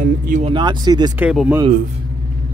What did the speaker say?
And you will not see this cable move.